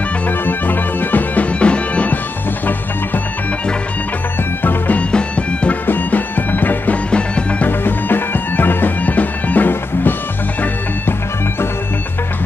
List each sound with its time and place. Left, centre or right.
0.5 s music: left
4.6 s music: left
5.1 s music: left
5.9 s music: left
7.1 s music: left
7.6 s music: left